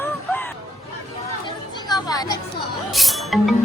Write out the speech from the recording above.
찍어봐.